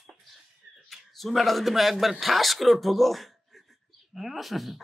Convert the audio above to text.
সুমেটা যদি একবার ঠাস করে উঠবো গো।